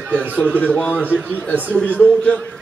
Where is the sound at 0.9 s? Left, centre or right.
Right.